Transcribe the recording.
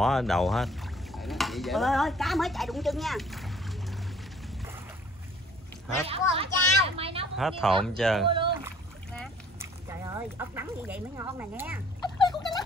Đầu hết. Ôi ôi, cá mới chạy đụng chân nha. Hết. Hết thộn chưa? Trời ơi, ốc đắng như vậy mới ngon nè nghe.